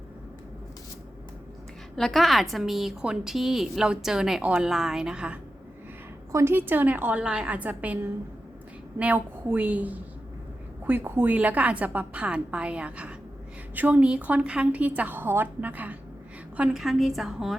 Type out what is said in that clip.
แล้วก็อาจจะมีคนที่เราเจอในออนไลน์นะคะ คนที่เจอในออนไลน์อาจจะเป็น แนวคุย คุยคุยแล้วก็อาจจะผ่านไปอะค่ะ ช่วงนี้ค่อนข้างที่จะฮอตนะคะ ค่อนข้างที่จะฮอต